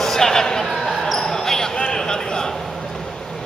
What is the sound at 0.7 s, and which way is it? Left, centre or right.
Basketball bounce, centre.